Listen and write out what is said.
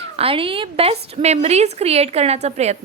आणि best memories create करण्याचा प्रयत्न.